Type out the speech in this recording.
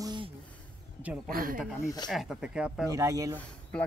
Yo lo pongo esta camisa, esta te queda peor. Mira, hielo.